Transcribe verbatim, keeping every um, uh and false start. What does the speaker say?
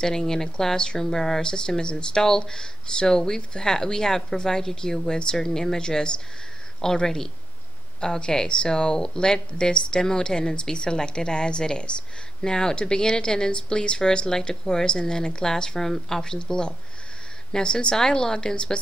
Sitting in a classroom where our system is installed, so we've ha we have provided you with certain images already. Okay, so let this demo attendance be selected as it is. Now, to begin attendance, please first select a course and then a class from options below. Now, since I logged in specifically